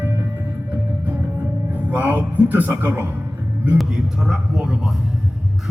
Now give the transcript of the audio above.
ราวพุทธศักราชหนึ่งเหนทรวรมัน